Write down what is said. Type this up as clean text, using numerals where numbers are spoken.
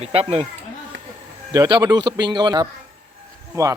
อีกแป๊บหนึ่ง เดี๋ยวจะมาดูสปริงกันครับ ว่า